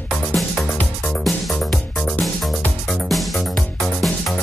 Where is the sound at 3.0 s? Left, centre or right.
Centre.